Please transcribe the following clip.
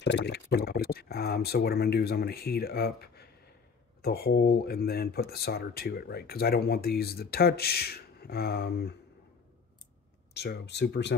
So what I'm going to do is I'm going to heat up the hole and then put the solder to it, right? Because I don't want these to touch. So super simple.